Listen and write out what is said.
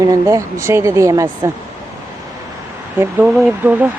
Önünde bir şey de diyemezsin. Hep dolu, hep dolu.